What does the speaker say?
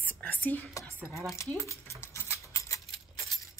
Ahora sí, a cerrar aquí.